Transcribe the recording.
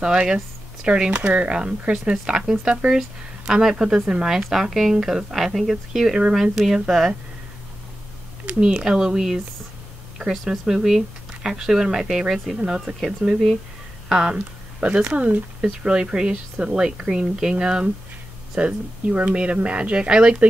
So I guess starting for Christmas stocking stuffers, I might put this in my stocking because I think it's cute. It reminds me of the Meet Eloise Christmas movie. Actually one of my favorites, even though it's a kids movie. But this one is really pretty. It's just a light green gingham. It says, "You were made of magic." I like the